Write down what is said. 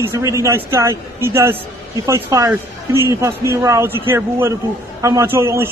He's a really nice guy. He fights fires. Community plus meteorology, Cariboo Weather Group. I'm Montoya, only.